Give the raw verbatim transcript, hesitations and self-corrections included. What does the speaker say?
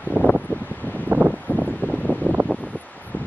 (no speech)